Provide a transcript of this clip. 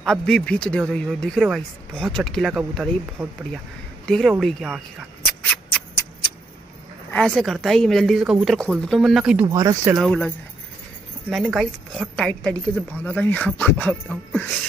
अब भी देखो, देख रहे हो गाइस, बहुत चटकीला कबूतर है ये, बहुत बढ़िया। देख रहे हो उड़ी गया आखिर का, ऐसे करता है ये। मैं जल्दी से कबूतर खोल देता हूँ वरना कहीं दोबारा से चला उला जाए। मैंने गाइस बहुत टाइट तरीके से बांधा था, मैं आपको बताता हूँ।